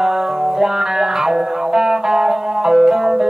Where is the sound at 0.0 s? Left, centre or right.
Centre.